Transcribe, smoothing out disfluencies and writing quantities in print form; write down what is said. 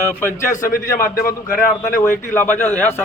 पंचायत समितीच्या माध्यमातून खऱ्या अर्थाने वैयक्तिक लाभाच्या ह्या.